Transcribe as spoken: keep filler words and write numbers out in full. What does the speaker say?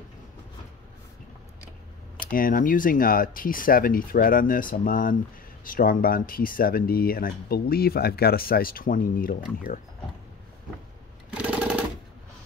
And I'm using a T seventy thread on this. I'm on Strong Bond T seventy, and I believe I've got a size twenty needle in here.